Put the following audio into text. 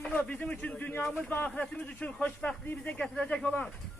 Bizim üçün dünyamız və axirətimiz üçün xoşbəxtliyi bizə gətirəcək olan.